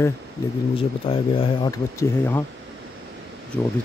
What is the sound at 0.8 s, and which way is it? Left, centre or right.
Speech, left.